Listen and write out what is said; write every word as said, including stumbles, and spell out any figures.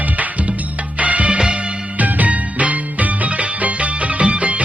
(no speech)